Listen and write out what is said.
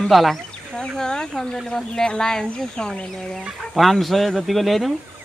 त होला। 500 जतिको ल्याइदिउँ।